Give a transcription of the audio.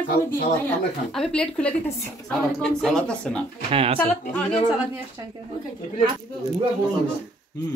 আমি প্লেট খুলে দিতেছি। সালাদ আছে না? হ্যাঁ আছে। সালাদ, অনিয়ন সালাদ নিয়ে আসছে আঙ্কেল। পুরা গরম।